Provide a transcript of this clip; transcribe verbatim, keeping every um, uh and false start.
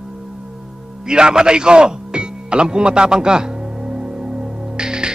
Pinapatay ko! Alam kong matapang ka.